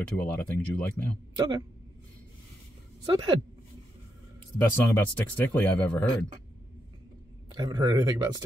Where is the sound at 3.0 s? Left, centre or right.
Centre.